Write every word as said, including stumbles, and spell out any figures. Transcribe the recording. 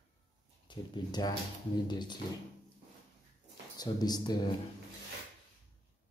It will be done immediately. So this is the.